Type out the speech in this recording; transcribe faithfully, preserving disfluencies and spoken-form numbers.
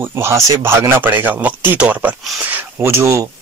वहां से भागना पड़ेगा वक्ती तौर पर। वो जो।